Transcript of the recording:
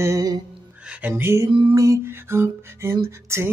And hit me up and take.